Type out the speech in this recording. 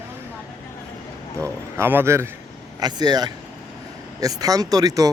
তো আমাদের আজকে স্থানান্তরিত।